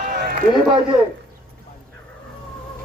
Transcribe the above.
दिली पाहिजे.